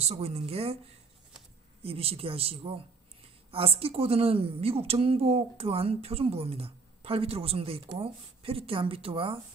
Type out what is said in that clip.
쓰고 있는 게 EBCDIC고, 아스키 코드는 미국 정보 교환 표준부호입니다. 8비트로 구성되어 있고 parity 1비트와